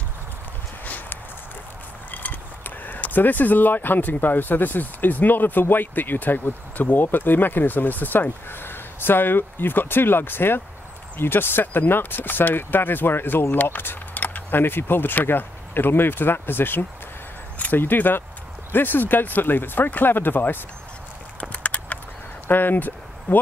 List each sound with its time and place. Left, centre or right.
0.8 s clip-clop: left
2.0 s speech: left
14.6 s speech: left
21.4 s a sound: left
22.5 s speech: left